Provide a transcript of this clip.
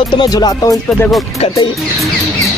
तुम्हें झुलाता हूँ इस पे, देखो कतई।